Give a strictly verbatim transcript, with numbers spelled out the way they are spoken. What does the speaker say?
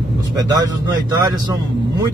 Os pedágios na Itália são muito